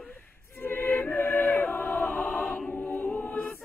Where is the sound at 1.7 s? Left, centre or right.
Left.